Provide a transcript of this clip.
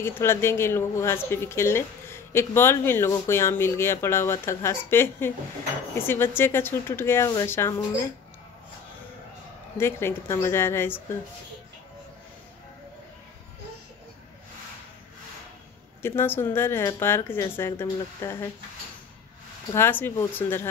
थोड़ा देंगे इन लोगों को घास पे भी खेलने। एक बॉल भी इन लोगों को यहाँ मिल गया, पड़ा हुआ था घास पे। किसी बच्चे का छूट उठ गया होगा शाम में। देख रहे हैं कितना मज़ा आ रहा है इसको, कितना सुंदर है, पार्क जैसा एकदम लगता है। घास भी बहुत सुंदर है।